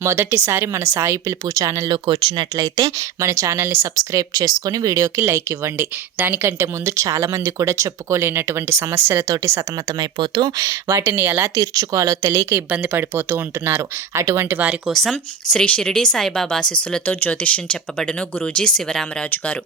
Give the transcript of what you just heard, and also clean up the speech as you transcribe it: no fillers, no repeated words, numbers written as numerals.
మొదటిసారి మన సాయి పిలుపు ఛానల్లోకి వచ్చినట్లయితే మన ఛానల్ని సబ్స్క్రైబ్ చేసుకొని వీడియోకి లైక్ ఇవ్వండి. దానికంటే ముందు చాలామంది కూడా చెప్పుకోలేనటువంటి సమస్యలతోటి సతమతమైపోతూ వాటిని ఎలా తీర్చుకోవాలో తెలియక ఇబ్బంది పడిపోతూ ఉంటున్నారు. అటువంటి వారి కోసం శ్రీ షిరిడి సాయిబాబా ఆశీస్సులతో జ్యోతిష్యం చెప్పబడును గురూజీ శివరామరాజు గారు.